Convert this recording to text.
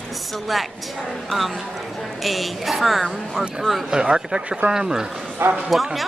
Select a firm or group. An architecture firm or what Don't kind?